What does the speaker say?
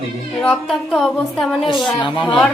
রক্তাক্ত অবস্থা, মানে ঘর।